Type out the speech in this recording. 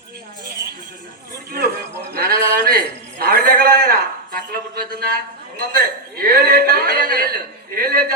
చూడు చూడు. నాన్నగారు. ఆవిడ దగ్గర. పక్కలో పుట్టిపోతుందా? ఉంది. ఏళ్ళు. ఏళ్ళు. ఏళ్ళు.